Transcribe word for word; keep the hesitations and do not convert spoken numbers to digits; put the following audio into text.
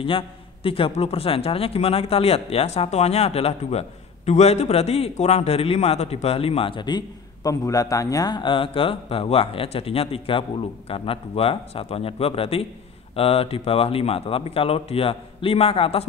Tiga puluh persen. Caranya gimana kita lihat ya, satuannya adalah dua. dua itu berarti kurang dari lima atau di bawah lima. Jadi pembulatannya eh, ke bawah ya, jadinya tiga puluh. Karena dua, satuannya dua berarti eh, di bawah lima. Tetapi kalau dia lima ke atas